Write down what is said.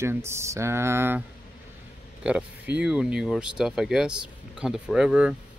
Got a few newer stuff, I guess. Wakanda Forever.